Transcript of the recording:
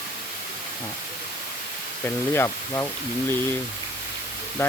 เป็นเรียบแล้วหญิงลี ได้